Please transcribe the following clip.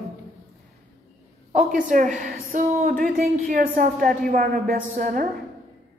Okay, sir. So, do you think yourself that you are a bestseller?